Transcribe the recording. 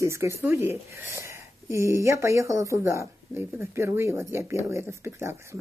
Студии. И я поехала туда. И впервые, вот я первый этот спектакль смотрела.